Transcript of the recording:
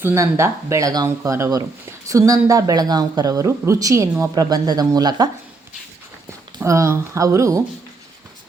ಸುನಂದ ಬೆಳಗಾಂವ್ಕರ್ ಅವರು. ಸುನಂದ ಬೆಳಗಾಂವ್ಕರ್ ಅವರು ರುಚಿ ಎನ್ನುವ ಪ್ರಬಂಧದ ಮೂಲಕ ಅವರು.